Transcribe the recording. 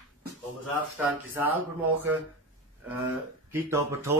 Kann man selbstverständlich selber machen, gibt aber tolle